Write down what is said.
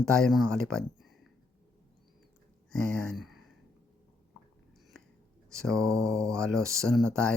Tayo mga kalipad. Ayan. So halos ano na tayo.